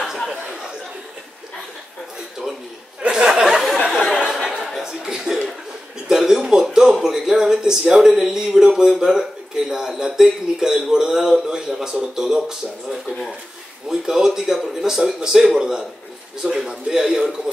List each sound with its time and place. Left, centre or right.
0.0 s a sound: centre
3.0 s a sound: centre
4.8 s chuckle: centre
5.2 s chuckle: centre
6.0 s speech: centre
13.8 s speech: centre